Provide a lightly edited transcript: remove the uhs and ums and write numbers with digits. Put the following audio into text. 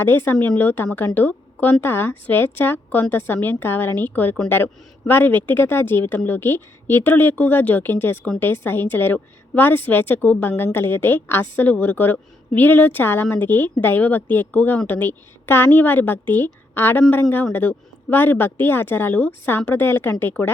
అదే సమయంలో తమకంటూ కొంత స్వేచ్ఛ, కొంత సమయం కావాలని కోరుకుంటారు. వారి వ్యక్తిగత జీవితంలోకి ఇతరులు ఎక్కువగా జోక్యం చేసుకుంటే సహించలేరు. వారి స్వేచ్ఛకు భంగం కలిగితే అస్సలు ఊరుకోరు. వీరిలో చాలామందికి దైవభక్తి ఎక్కువగా ఉంటుంది. కానీ వారి భక్తి ఆడంబరంగా ఉండదు. వారి భక్తి ఆచారాలు సాంప్రదాయాల కంటే కూడా.